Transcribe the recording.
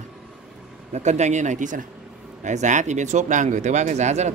Nó cân cho anh như này tí xem nào. Đấy, giá thì bên shop đang gửi tới bác cái giá rất là.